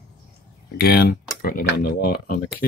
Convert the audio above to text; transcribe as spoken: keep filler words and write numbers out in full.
Again, putting it on the lock, on the key.